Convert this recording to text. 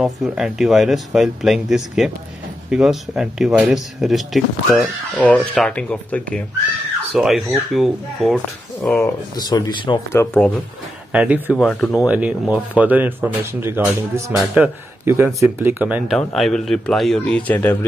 Off your antivirus while playing this game, because antivirus restrict the starting of the game. So I hope you got the solution of the problem, and if you want to know any more further information regarding this matter, you can simply comment down. I will reply your each and every.